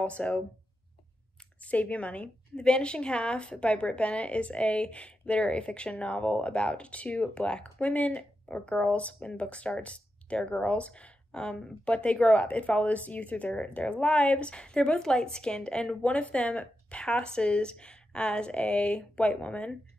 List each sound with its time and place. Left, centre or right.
0.0 s a woman's voice: left
1.6 s a woman's voice: left